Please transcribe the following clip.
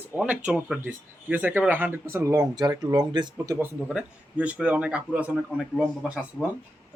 অনেক চমৎকার ড্রেস, ঠিক আছে, একেবারে 100% লং। যারা একটু লং ড্রেস পরতে পছন্দ করে, বিশেষ করে অনেক আপুরা আছে অনেক অনেক লম্বা বা স্বাস্থ্যবান,